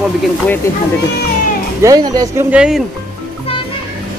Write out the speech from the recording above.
Mau bikin kue tuh nanti tuh. Jain, ada es krim Jain.